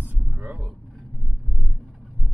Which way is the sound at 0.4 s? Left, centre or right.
Right.